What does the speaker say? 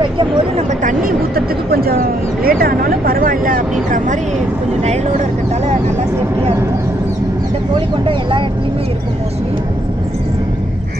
வைக்கும் போது நம்ம தண்ணி ஊற்றுறதுக்கு கொஞ்சம் லேட் ஆனாலும் பரவாயில்ல அப்படின்ற மாதிரி கொஞ்சம் நயலோடு இருக்கிறதால நல்லா சேஃப்டியாக இருக்கும். அந்த கோழி கொண்டை எல்லா இடத்துலையுமே இருக்கும் மோஸ்ட்லி.